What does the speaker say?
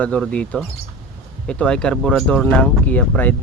Dito. Ito ay karburador ng Kia Pride.